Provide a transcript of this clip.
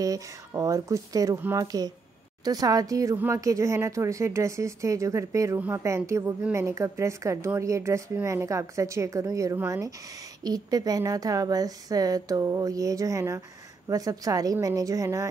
और कुछ थे रुहमा के। तो साथ ही रुहमा के जो है ना थोड़े से ड्रेसेस थे जो घर पे रुहमा पहनती है, वो भी मैंने कहा प्रेस कर दूँ। और ये ड्रेस भी मैंने कहा आपके साथ शेयर करूँ, ये रुहमा ने ईद पे पहना था बस। तो ये जो है ना बस अब सारे मैंने जो है ना।